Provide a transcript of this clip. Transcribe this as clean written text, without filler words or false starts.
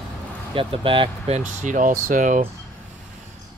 Got the back bench seat also.